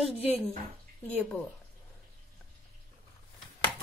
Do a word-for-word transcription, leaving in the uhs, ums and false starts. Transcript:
Рождения не было.